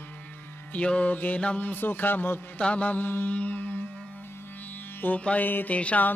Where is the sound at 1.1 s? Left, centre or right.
Left.